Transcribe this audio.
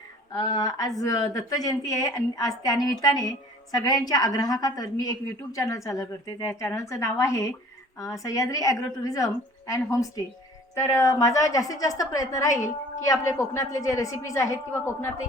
आज दत्त जयंती आहे आणि आज त्यानिमित्ताने सगळ्यांच्या आग्रहाखातर मी एक यूट्यूब चॅनल चालू करते. त्या चॅनलचं नाव आहे Sahyadri agro tourism and homestay. तर माझा जास्तीत जास्त प्रयत्न राहील की आपले कोकणातले जे रेसिपीज आहेत किंवा कोकणातले.